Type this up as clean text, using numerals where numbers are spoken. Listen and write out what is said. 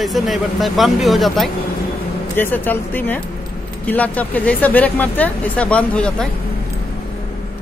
ऐसे नहीं बढ़ता है, बंद भी हो जाता है। जैसे चलती में किला चप के जैसे ब्रेक मारते हैं ऐसा बंद हो जाता है।